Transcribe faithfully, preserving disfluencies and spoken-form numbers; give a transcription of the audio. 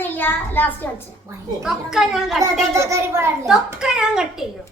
Last കളിച്ചു. തൊക്ക ഞാൻ cut ചെയ്യും. തൊക്ക ഞാൻ കട്ട് ചെയ്യും.